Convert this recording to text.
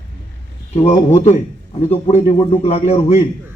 किंवा होतोय आणि तो पुढे निवडणूक लागल्यावर होईल.